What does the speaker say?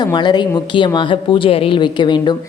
மலரை முக்கியமாக பூஜை அறையில் வைக்க வேண்டும்.